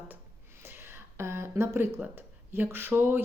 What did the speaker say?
Наприклад, якщо